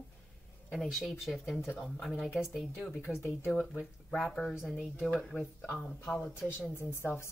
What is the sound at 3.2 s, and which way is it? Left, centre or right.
Speech, left.